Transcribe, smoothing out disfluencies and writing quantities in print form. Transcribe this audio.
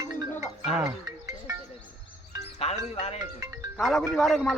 కాళ్ళ గురించి వారేకు. కాళ్ళ గురించి వారేకు. మళ్ళీ.